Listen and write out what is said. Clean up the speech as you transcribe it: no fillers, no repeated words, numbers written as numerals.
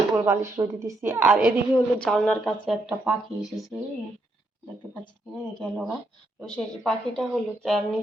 বালিশ রোদে দিচ্ছি। আর এদিকে হলো জানলার কাছে একটা পাখি এসেছে, দেখতে পাচ্ছি কিনা গেল গা। তো সেই পাখিটা হলো তার।